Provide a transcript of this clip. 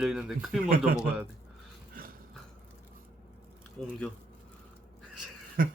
있는데 크림 먼저 먹어야 돼. 옮겨.